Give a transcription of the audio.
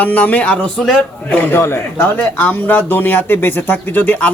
নামে আর রসুলের দলে। তাহলে আমরা দুনিয়াতে বেঁচে থাকতে যদি।